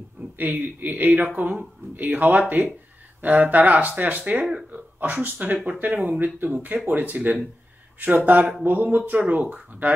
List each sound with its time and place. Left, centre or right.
0.4 s a man's voice: right